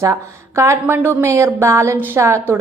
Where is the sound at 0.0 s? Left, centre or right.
Right.